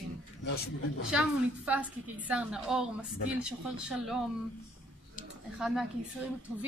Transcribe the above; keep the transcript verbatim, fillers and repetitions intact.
שם הוא נתפס כקיסר נאור, משכיל, שוחר שלום, אחד מהקיסרים הטובים.